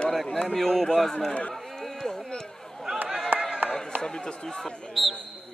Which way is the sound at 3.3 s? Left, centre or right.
Right.